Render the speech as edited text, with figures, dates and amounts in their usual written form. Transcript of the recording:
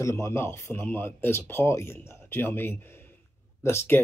In my mouth, and I'm like, there's a party in there. Do you know what I mean? Let's get